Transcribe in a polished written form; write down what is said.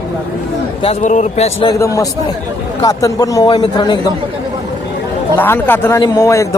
त्याचबरोबर पॅचला एकदम मस्त आहे. कातन पण मऊ आहे मित्रांनो, एकदम लहान कातन आणि मऊ आहे एकदम.